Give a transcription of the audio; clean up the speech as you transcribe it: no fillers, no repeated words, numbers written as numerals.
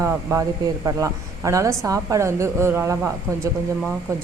பாதிப்பு ஏற்படலாம். அதனால் சாப்பாடை வந்து ஒரு அளவாக கொஞ்சம் கொஞ்சமாக கொஞ்சம்.